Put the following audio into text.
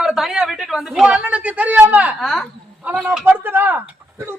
அவரை தனியா விட்டுட்டு வந்து உன் அண்ணனுக்கு தெரியாம. ஆனா நான் படுத்தனா?